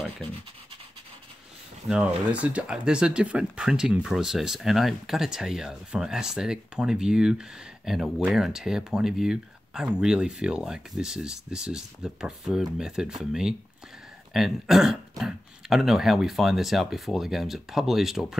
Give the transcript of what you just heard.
I can. No, there's a different printing process, and I got to tell you, from an aesthetic point of view and a wear and tear point of view, I really feel like this is the preferred method for me. And I don't know how we find this out before the games are published or